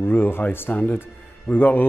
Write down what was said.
Real high standard. We've got a